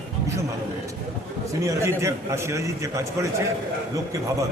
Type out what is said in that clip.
ভীষণ ভালো লেগেছে। সিনিয়র যে আর শিলাজিৎ যে কাজ করেছে, লোককে ভাবাবে।